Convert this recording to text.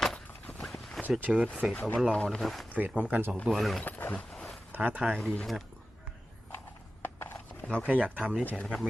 เสื้อเชิ้ต fade overall นะครับ fade พร้อมกัน 2 ตัวเลยนะท้าทายดีนะครับ เราแค่อยากทำเฉยๆนะครับ